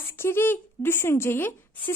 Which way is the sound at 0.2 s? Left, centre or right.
Left.